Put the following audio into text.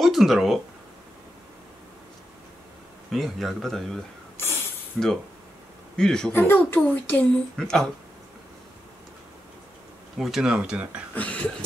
いっつんだろ。いいや、焼けば大丈夫だ。どう？いいでしょ、ほら。なんで音置いてんの？ん？あ、置いてない置いてない。